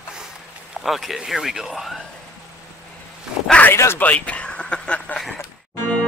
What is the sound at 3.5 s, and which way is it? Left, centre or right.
Zipper, left.